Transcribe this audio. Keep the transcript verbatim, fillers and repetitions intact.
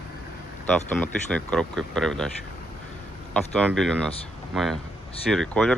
та автоматичною коробкою передач. Автомобіль у нас має сірий колір.